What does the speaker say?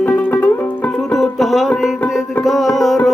শুধু তাহারই।